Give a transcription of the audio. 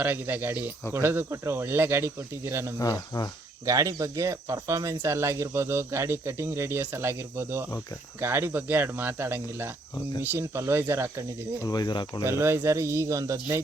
ಆಗಿದೆ ಗಾಡಿ. ಕೊಡೋದು ಕೊಟ್ರೆ ಒಳ್ಳೆ ಗಾಡಿ ಕೊಟ್ಟಿದ್ದೀರಾ ನಮ್ಗೆ. ಗಾಡಿ ಬಗ್ಗೆ ಪರ್ಫಾರ್ಮೆನ್ಸ್ ಅಲ್ಲಾಗಿರ್ಬೋದು, ಗಾಡಿ ಕಟಿಂಗ್ ರೇಡಿಯಸ್ ಅಲ್ಲಾಗಿರ್ಬೋದು, ಗಾಡಿ ಬಗ್ಗೆ ಎರಡು ಮಾತಾಡಂಗಿಲ್ಲ. ಮಿಷಿನ್ ಪಲ್ವೈಸರ್ ಹಾಕೊಂಡಿದೀವಿ. ಪಲ್ವೈಸರ್ ಹಾಕೊಂಡು. ಪಲ್ವೈಸರ್ ಈಗ ಒಂದು 15.